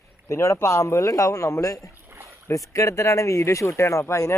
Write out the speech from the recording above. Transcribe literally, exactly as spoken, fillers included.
പിന്നെ ഇവിടെ പാമ്പുകളുണ്ടാവും. നമ്മൾ റിസ്ക് എടുത്തിട്ടാണ് വീഡിയോ ഷൂട്ട് ചെയ്യണം. അപ്പോൾ അതിന്.